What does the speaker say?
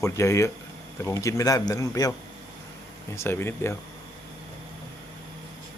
ขวดเยอะๆแต่ผมกินไม่ได้แบบนั้นมันเปรี้ยว นี่ใส่ไปนิดเดียว